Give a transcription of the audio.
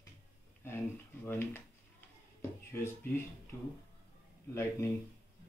and one USB to lightning.